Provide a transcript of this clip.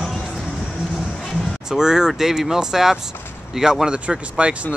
So we're here with Davi Millsaps. You got one of the trickiest bikes in the